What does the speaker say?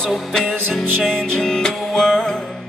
So busy changing the world.